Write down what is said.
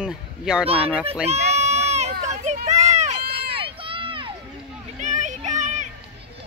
Yard line roughly.